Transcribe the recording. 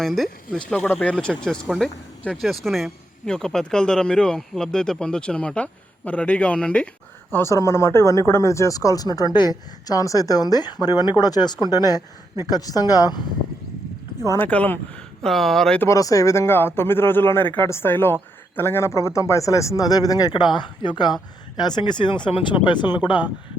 అయింది. లిస్ట్లో కూడా పేర్లు చెక్ చేసుకోండి. చెక్ చేసుకుని ఈ యొక్క పథకాల ద్వారా మీరు లబ్ధి అయితే పొందొచ్చు అనమాట. మరి రెడీగా ఉండండి, అవసరం అన్నమాట. ఇవన్నీ కూడా మీరు చేసుకోవాల్సినటువంటి ఛాన్స్ అయితే ఉంది. మరి ఇవన్నీ కూడా చేసుకుంటేనే మీకు ఖచ్చితంగా ఈ వానాకాలం రైతు భరోసా ఏ విధంగా 9 రోజుల్లోనే రికార్డు స్థాయిలో తెలంగాణ ప్రభుత్వం పైసలు వేసిందో, అదేవిధంగా ఇక్కడ ఈ యొక్క యాసంగి సీజన్కి సంబంధించిన పైసలను కూడా.